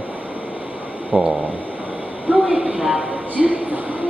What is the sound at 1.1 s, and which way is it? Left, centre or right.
Speech, right.